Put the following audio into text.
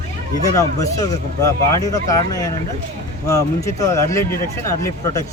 ಇದು ನಾವು ಬಸ್ಸು ಮಾಡಿರೋ ಕಾರಣ ಏನಂದರೆ, ಮುಂಚಿತವಾಗಿ early detection, early protection.